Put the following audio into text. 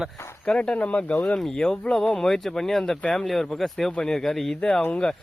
கரெக்டாக நம்ம கௌதம் எவ்வளவோ முயற்சி பண்ணி அந்த ஃபேமிலியை ஒரு பக்கம் சேவ் பண்ணியிருக்காரு. இதை அவங்க